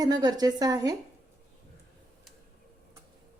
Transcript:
घेणं गरजेचं आहे.